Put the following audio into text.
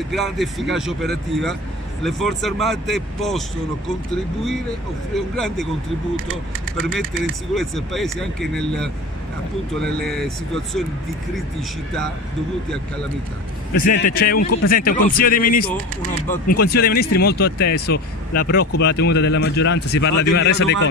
Grande efficacia operativa. Le forze armate possono contribuire, offrire un grande contributo per mettere in sicurezza il Paese anche appunto nelle situazioni di criticità dovute a calamità. Presidente, c'è un Consiglio dei Ministri molto atteso, la preoccupa la tenuta della maggioranza, si parla di una resa dei conti.